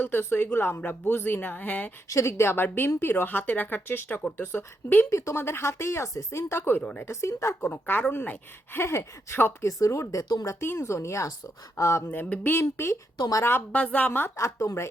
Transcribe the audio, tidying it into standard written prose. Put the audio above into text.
খেলতেছো, এগুলো আমরা বুঝি না। হ্যাঁ, সেদিক দিয়ে আবার বিএনপিরও হাতে রাখার চেষ্টা করতেছো। বিএনপি তোমাদের হাতেই আছে, চিন্তা কইরো না, এটা চিন্তার কোনো কারণ নাই। হ্যাঁ, সব কিছুর ঊর্ধ্বে তোমরা তিনজনই আসো, বিএনপি, তোমার আব্বা জামাত, আর তোমরা।